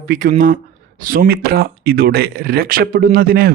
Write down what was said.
പ്പിക്കുന്ന സുമിത്ര ഇതോടെ രക്ഷപ്പെടുന്നതിന്.